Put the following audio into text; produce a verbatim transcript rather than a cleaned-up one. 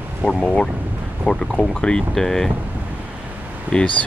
For more, for the concrete uh, is.